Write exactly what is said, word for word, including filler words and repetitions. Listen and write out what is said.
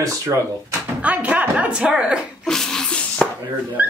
Struggle. I'm Kat, that's her. I heard that.